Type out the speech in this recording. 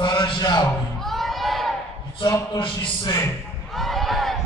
Farajawi, 18 Cissé.